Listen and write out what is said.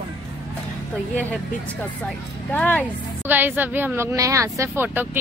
तो ये है बीच का side guys. Guys अभी हम लोग ने यहाँ से फोटो।